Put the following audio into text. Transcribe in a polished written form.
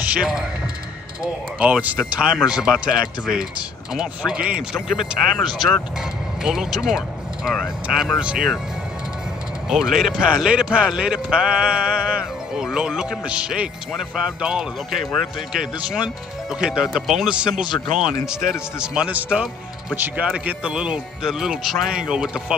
Ship. Oh, it's the timer's about to activate. I want free games. Don't give me timers, jerk. Oh, no, two more. All right, timer's here. Oh, Lady Pat, Lady Pat, Lady Pat. Oh, look at me shake. $25. Okay, we're at the, okay, this one. Okay, the bonus symbols are gone. Instead, it's this money stuff. But you got to get the little triangle with the